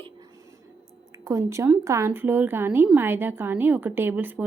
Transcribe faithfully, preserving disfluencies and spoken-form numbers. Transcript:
కొంచెం కార్న్ఫ్లోర్ కానీ మైదా కానీ ఒక టేబుల్ స్పూన్.